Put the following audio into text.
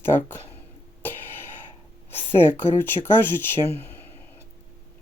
Так. Все, коротше кажучи.